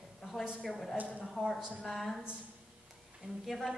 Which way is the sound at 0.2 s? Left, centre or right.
Centre.